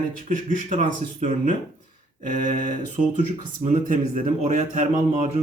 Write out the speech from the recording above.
Çıkış güç transistörünü soğutucu kısmını temizledim. Oraya termal macun.